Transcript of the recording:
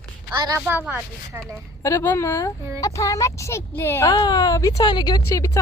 Araba var bir tane. Araba mı? Evet. Parmak şekli. Aa, bir tane Gökçe, bir tane.